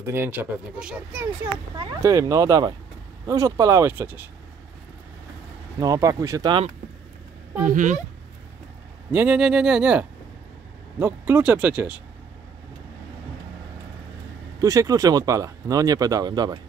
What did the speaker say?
Pierdnięcia pewnie go szarpie. Tym się odpala? Tym, no dawaj. No już odpalałeś przecież. No, pakuj się tam. Mhm. Nie, nie, nie, nie, nie, nie. No klucze przecież. Tu się kluczem odpala. No nie pedałem, dawaj.